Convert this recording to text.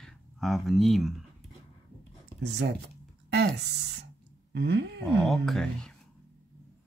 A w nim ZS. Okej.